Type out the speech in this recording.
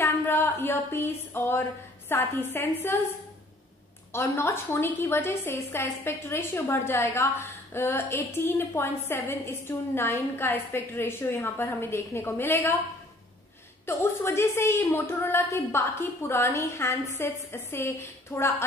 Camera, earpiece और साथ ही sensors, और नॉच होने की वजह से इसका एस्पेक्ट रेशियो बढ़ जाएगा। 18.7:9 का एस्पेक्ट रेशियो यहाँ पर हमें देखने को मिलेगा। तो उस वजह से ये मोटोरोला के बाकी पुराने हैंडसेट्स से थोड़ा